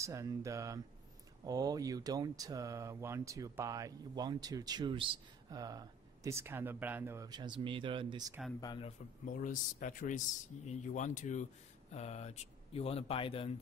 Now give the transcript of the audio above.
And or you don't want to buy, you want to choose this kind of brand of transmitter and this kind of brand of motors, batteries. You want to buy them.